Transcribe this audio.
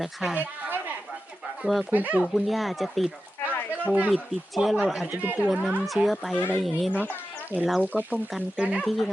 ละค่ะ กลัวคุณปู่คุณย่าจะติด โควิดติดเชื้อเราอาจจะเป็นตัวนำเชื้อไปอะไรอย่างเงี้ยเนาะแต่เราก็ป้องกันเต็มที่